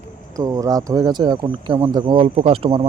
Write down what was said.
তো রাত হয়ে গেছে এখন, কেমন দেখো অল্প কাস্টমার।